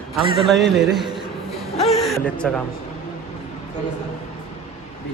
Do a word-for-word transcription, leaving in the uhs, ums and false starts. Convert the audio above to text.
आमचं नवीन आहे रे कॉलेजचं काम.